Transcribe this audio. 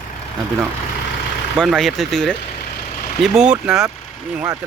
นะพี่น้อง บ่แม่นว่าเฮ็ดซื่อๆ เด้ มีบูธนะครับ มีหัว